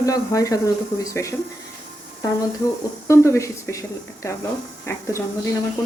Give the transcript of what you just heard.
Blog হয় সাধারণত খুবই স্পেশাল, তার মধ্যেও অত্যন্ত বেশি স্পেশাল একটা ব্লগ। এক তো জন্মদিন আমার।